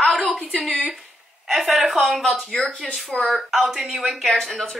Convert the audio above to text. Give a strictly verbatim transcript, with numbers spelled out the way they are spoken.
Oude hockeytenue. En verder gewoon wat jurkjes voor oud en nieuw en kerst en dat soort.